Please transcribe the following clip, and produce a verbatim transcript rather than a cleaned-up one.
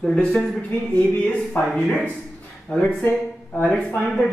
The distance between A B is five units. Now let's say, uh, let's find the